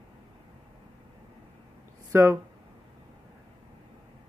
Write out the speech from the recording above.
So.